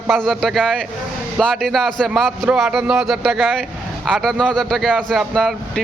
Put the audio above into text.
5,000 টাকায়। প্লাটিনা আছে মাত্র 58,000 টাকায়। 58,000 টাকায় আছে আপনার।